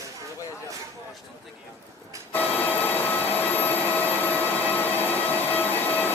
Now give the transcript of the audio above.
Koyacağım.